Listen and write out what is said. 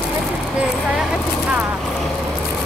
Exit B, saya exit A.